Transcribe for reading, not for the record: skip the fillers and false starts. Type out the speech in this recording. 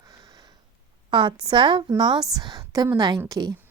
А це в нас темненький.